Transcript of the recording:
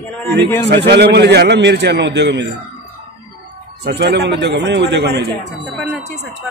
ఇది సచివాలయంలో చేయాలా, మీరు చేయాలా ఉద్యోగం? ఇది సచివాలయంలో ఉద్యోగమే, ఉద్యోగం ఇది. చెత్త పన్ను వచ్చి సచివాలయం.